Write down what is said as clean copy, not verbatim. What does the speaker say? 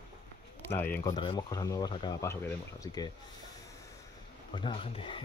Nada, y encontraremos cosas nuevas a cada paso que demos, así que... Pues nada, gente.